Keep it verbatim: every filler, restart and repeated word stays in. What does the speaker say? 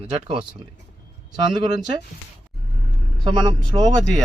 జట్కా వస్తుంది. So అందుగురించే so మనం స్లోగా తీయాలి.